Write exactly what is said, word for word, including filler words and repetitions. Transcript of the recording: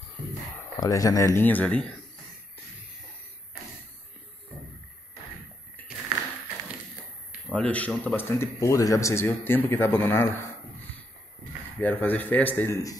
Olha as janelinhas ali. Olha, o chão tá bastante podre já, pra vocês verem o tempo que tá abandonado. Vieram fazer festa, ele.